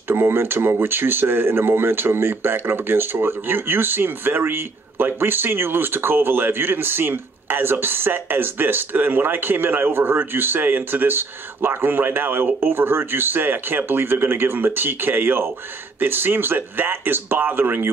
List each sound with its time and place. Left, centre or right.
0.1 s speech: right